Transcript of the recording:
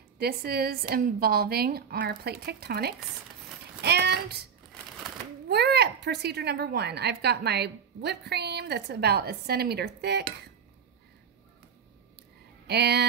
This is involving our plate tectonics, and we're at procedure number one. I've got my whipped cream that's about a centimeter thick, and